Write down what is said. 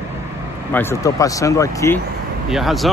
Mas eu estou passando aqui e a razão.